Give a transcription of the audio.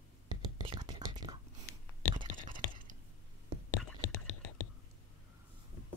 テカテカテカ。カチャカチャカチャカチャ。カチャカチャカチャ。